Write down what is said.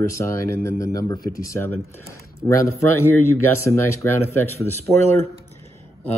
Sign and then the number 57. Around the front here, you've got some nice ground effects for the spoiler.